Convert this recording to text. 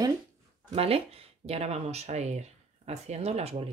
¿Vale? Y ahora vamos a ir haciendo las bolitas.